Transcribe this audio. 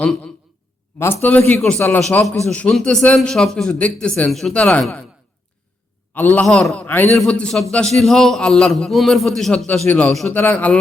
বাস্তবে কি করছে? আল্লাহ সবকিছু শুনতেছেন, সবকিছু দেখতেছেন। সুতরাং আল্লাহর আইনের প্রতি শ্রদ্ধাশীল হও, আল্লাহর হুকুমের প্রতি শ্রদ্ধাশীল হও। সুতরাং আল্লাহ।